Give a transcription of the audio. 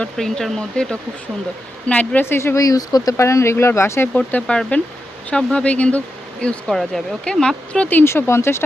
প্রিন্টের মধ্যে এটা খুব সুন্দর। নাইট ড্রেস হিসেবে ইউজ করতে পারেন, রেগুলার বাসায় পরতে পারবেন, সবভাবেই কিন্তু ইউজ করা যাবে। ওকে, মাত্র 350।